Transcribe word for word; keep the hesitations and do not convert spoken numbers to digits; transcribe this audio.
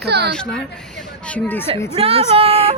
Arkadaşlar şimdi İsmet Yağız.